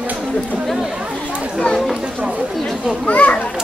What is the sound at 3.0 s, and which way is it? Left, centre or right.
Children playing, left.